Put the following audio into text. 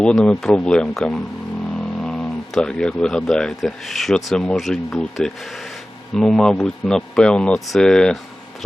Проблемка. Так, як ви гадаєте, що це може бути? Ну, мабуть, напевно, це.